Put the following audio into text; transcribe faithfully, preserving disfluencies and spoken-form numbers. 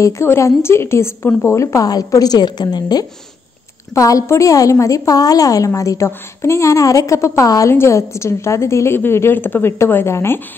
ഒരു അഞ്ച് ടീസ്പൂൺ പോലും പാൽപ്പൊടി ചേർക്കുന്നുണ്ട്. പാൽപ്പൊടി ആയാലും മതി, പാലായാലും മതി കേട്ടോ. പിന്നെ ഞാൻ അര കപ്പ് പാലും ചേർത്തിട്ടുണ്ട്. അത് ഇതിൽ വീഡിയോ എടുത്തപ്പോൾ വിട്ടുപോയതാണ്.